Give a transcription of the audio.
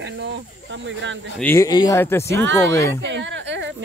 No, está muy grande. Hija, este es 5, ve.